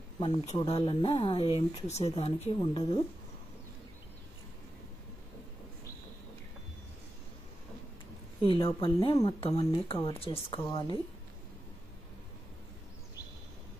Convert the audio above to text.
మనం చూడాలన్నా ఏం చూసేదానికి ఉండదు. ఈ లోపలనే మొత్తం అన్నీ కవర్ చేసుకోవాలి.